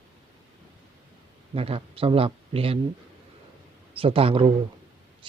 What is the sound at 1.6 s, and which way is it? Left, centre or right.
Speech, right.